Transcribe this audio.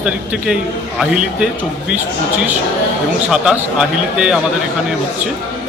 তারিখ থেকে আহিলিতে 24, 25 এবং 27 আহিলিতে আমাদের এখানে হচ্ছে।